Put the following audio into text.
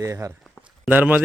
हर. नर्मदे.